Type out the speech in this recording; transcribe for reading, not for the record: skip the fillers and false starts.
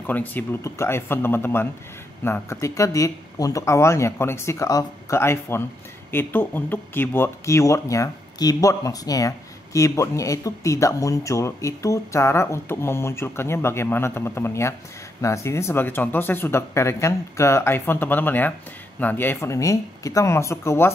Koneksi Bluetooth ke iPhone teman-teman. Nah, ketika untuk awalnya koneksi ke iPhone itu untuk keyboard maksudnya ya, keyboardnya itu tidak muncul. Itu cara untuk memunculkannya bagaimana teman-teman ya. Nah, sini sebagai contoh saya sudah pairingkan ke iPhone teman-teman ya. Nah, di iPhone ini kita masuk ke